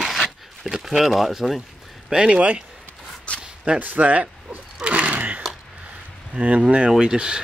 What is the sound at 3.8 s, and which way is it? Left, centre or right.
Speech, right.